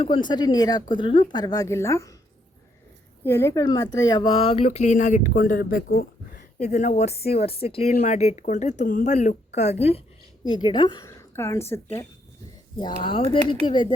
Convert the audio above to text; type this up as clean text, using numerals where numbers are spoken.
ಒಂದ್ಸರಿ ನೀರು ಹಾಕಿದ್ರೂ ಪರವಾಗಿಲ್ಲ. ಎಲೆಗಳು ಮಾತ್ರ ಯಾವಾಗಲೂ ಕ್ಲೀನಾಗಿ ಇಟ್ಕೊಂಡಿರಬೇಕು. ಇದನ್ನು ಒರೆಸಿ ಒರೆಸಿ ಕ್ಲೀನ್ ಮಾಡಿ ಇಟ್ಕೊಂಡ್ರೆ ತುಂಬ ಲುಕ್ಕಾಗಿ ಈ ಗಿಡ ಕಾಣಿಸುತ್ತೆ. ಯಾವುದೇ ರೀತಿ ವೆದರ್.